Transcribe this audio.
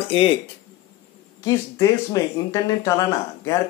1, किस देश में इंटरनेट चलाना गैर